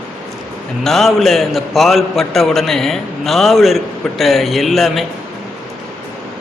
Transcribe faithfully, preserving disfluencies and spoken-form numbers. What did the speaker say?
நாவில் இந்த பால் பட்ட உடனே நாவில் இருக்கப்பட்ட எல்லாமே.